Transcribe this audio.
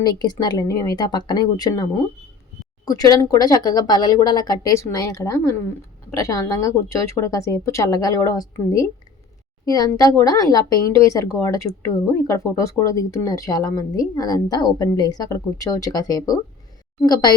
ఎక్కిస్తున్నారులేండి. మేమైతే ఆ పక్కనే కూర్చున్నాము. కూర్చోడానికి కూడా చక్కగా బల్లలు కూడా అలా కట్టేసి ఉన్నాయి అక్కడ. మనం ప్రశాంతంగా కూర్చోవచ్చు కూడా కాసేపు, చల్లగాలి కూడా వస్తుంది. ఇదంతా కూడా ఇలా పెయింట్ వేశారు గోడ చుట్టూరు. ఇక్కడ ఫొటోస్ కూడా దిగుతున్నారు చాలా మంది. అదంతా ఓపెన్ ప్లేస్, అక్కడ కూర్చోవచ్చు కాసేపు. ఇంకా బయట.